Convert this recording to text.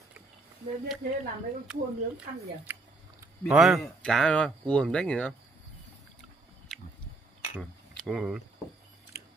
Nên biết thế làm mấy con cua nướng ăn nhỉ? Thôi, cá thôi, cua làm đếch gì nữa. Ừ, đúng rồi.